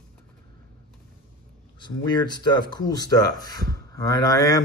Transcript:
Some weird stuff, cool stuff. All right, I am